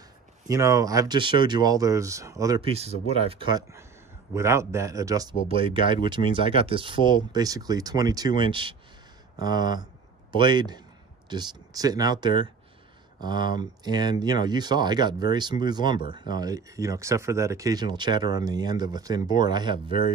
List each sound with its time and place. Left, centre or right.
0.5 s speech: centre